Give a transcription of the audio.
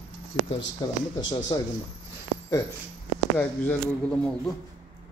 Yukarısı karanlık, aşağısı aydınlık. Evet. Gayet güzel bir uygulama oldu.